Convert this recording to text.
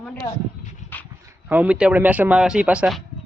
હવે મિત્રો, આપણે મેસમાં આવ્યા છીએ પાછા.